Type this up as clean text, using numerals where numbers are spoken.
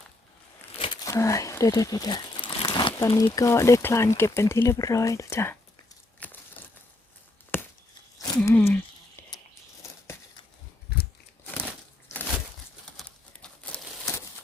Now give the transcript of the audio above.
เฮ้ยเดี๋ยวเดี๋ยวเดี๋ยว ตอนนี้ก็ได้คลานเก็บเป็นที่เรียบร้อยแล้วจ้ะ